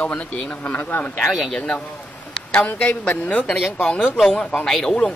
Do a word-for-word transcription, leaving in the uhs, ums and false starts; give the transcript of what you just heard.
Mình nói chuyện đâu, mình không có, mình chả có dàn dựng đâu. Trong cái bình nước này nó vẫn còn nước luôn á, còn đầy đủ luôn.